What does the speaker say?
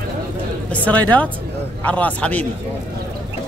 السريدات على الراس حبيبي.